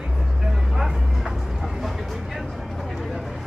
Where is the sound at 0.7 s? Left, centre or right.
Centre.